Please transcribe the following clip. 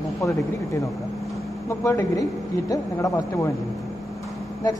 30 degree കിട്ടി നോക്കുക. 30 degree heat നിങ്ങളുടെ ഫസ്റ്റ് പോയിന്റിൽ കിട്ടി. നെക്സ്റ്റ്.